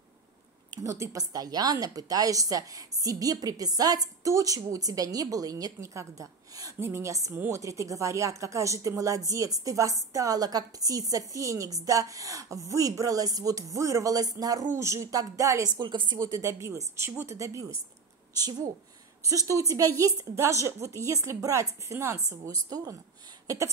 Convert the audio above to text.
Но ты постоянно пытаешься себе приписать то, чего у тебя не было и нет никогда. На меня смотрят и говорят, какая же ты молодец, ты восстала, как птица Феникс, да, выбралась, вот вырвалась наружу и так далее, сколько всего ты добилась. Чего ты добилась? Чего? Все, что у тебя есть, даже вот если брать финансовую сторону, это